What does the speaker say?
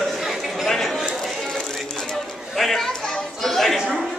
Thank you. Thank you. Thank you.